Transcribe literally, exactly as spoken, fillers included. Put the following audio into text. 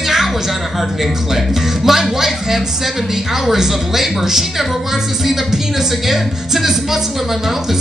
Hours on a hardening clit. My wife had seventy hours of labor. She never wants to see the penis again. So this muscle in my mouth is